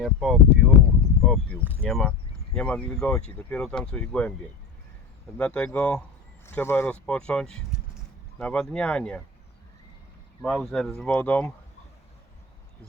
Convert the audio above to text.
Popiół, popiół. Nie ma wilgoci, dopiero tam coś głębiej. Dlatego trzeba rozpocząć nawadnianie. Mauser z wodą.